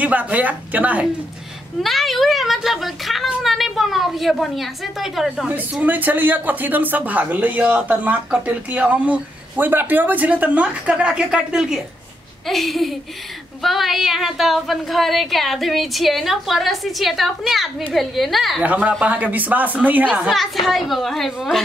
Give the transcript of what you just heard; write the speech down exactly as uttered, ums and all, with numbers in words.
की बात भैया केना है? नहीं उहे मतलब खाना उना नहीं बनाबिए बढ़िया से तै दुआरे डर। सुनै छलियै कथी दन सब भागलै त नाक कटेलकै, हम ओहि बाटे अबै छलै त नाक ककरा के काटि देलकै। बाबा यहाँ त अपन घरे के आदमी छियै न, पड़ोसी छियै त अपने आदमी भेलियै न। हमरा पर अहाँके विश्वास नहीं है? विश्वास है बाबा, है बाबा।